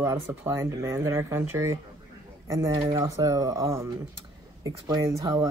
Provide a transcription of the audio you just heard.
A lot of supply and demand in our country, and then it also explains how.